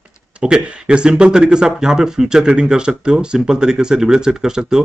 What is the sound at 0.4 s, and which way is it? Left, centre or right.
Speech, centre.